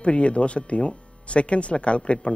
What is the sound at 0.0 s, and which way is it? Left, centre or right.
Speech, left.